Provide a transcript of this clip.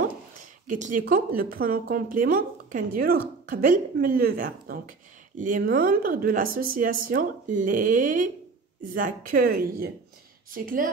قلت لكم le pronom complément كنديروه قبل من le verbe. Donc les membres de l'association les accueillent. C'est clair?